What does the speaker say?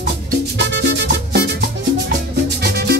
(no speech)